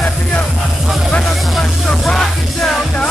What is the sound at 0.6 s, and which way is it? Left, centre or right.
Music, centre.